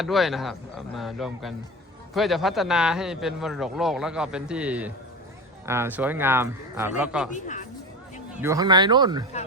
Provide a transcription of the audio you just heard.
ด้วยนะครับมาร่วมกัน เพื่อจะพัฒนาให้เป็นมรดกโลกแล้วก็เป็นที่ สวยงามแล้วก็ อยู่ข้างในนู่น